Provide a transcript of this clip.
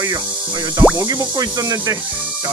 아유, 나 먹이 먹고 있었는데.